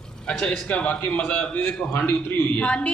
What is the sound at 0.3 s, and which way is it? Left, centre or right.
A woman's voice, left.